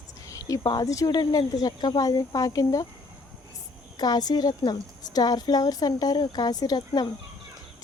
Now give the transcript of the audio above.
ఈ పాదు చూడండి ఎంత చక్కగా పాకిందో. కాశీరత్నం స్టార్ ఫ్లవర్స్ అంటారు, కాశీరత్నం.